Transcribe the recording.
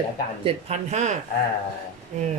แล้วกัน 7,500 อ่า เออ